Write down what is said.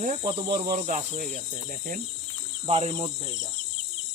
কত বড় বড় গাছ হয়ে গেছে দেখেন বাড়ির মধ্যে এটা।